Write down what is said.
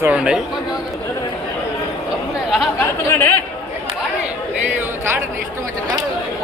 చూడండి.